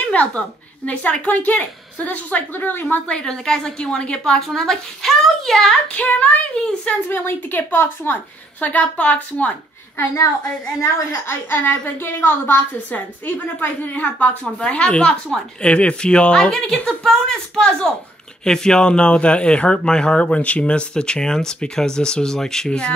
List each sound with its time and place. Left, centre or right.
0.0 s a sound: left
0.8 s a woman's voice: left
3.1 s speech: centre
5.9 s a woman's voice: left
7.1 s a woman's voice: left
9.9 s a woman's voice: left
11.2 s a woman's voice: left; by 22.9 s centre